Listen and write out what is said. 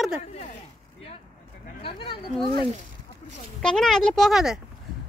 கங்கனா, அதுல போகாத.